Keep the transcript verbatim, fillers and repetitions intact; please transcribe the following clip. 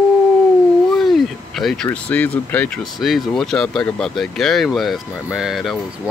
Ooh-wee. Patriot season, Patriot season. What y'all think about that game last night, man? That was one.